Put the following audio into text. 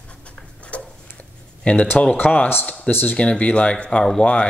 And the total cost, this is going to be like our Y.